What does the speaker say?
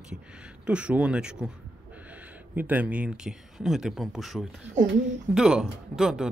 Тушеночку, витаминки. Ну, это пампушоид. Да.